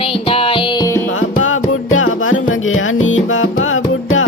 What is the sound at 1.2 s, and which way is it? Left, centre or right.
Music, left.